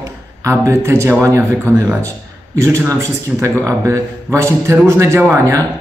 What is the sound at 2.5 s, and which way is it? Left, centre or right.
Speech, right.